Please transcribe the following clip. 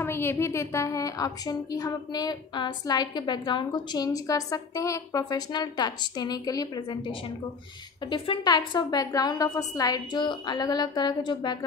हमें ये भी देता है ऑप्शन कि हम अपने स्लाइड के बैकग्राउंड को चेंज कर सकते हैं एक प्रोफेशनल टच देने के लिए प्रेजेंटेशन को। तो different types of background of a slide, जो अलग अलग तरह के जो बैकग्राउंड।